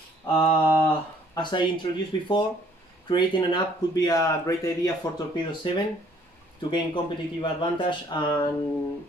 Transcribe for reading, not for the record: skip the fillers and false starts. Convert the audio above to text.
As I introduced before, creating an app could be a great idea for Torpedo7 to gain competitive advantage and